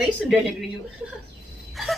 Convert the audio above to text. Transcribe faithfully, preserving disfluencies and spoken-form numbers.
Sundar लग रही हूँ।